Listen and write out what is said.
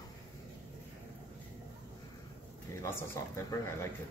Okay, lots of salt and pepper. I like it.